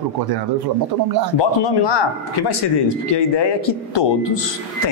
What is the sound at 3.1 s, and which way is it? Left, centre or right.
Speech, left.